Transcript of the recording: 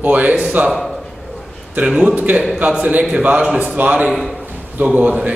OS-a trenutke kad se neke važne stvari dogode.